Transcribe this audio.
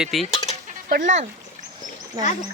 ती. पडणार.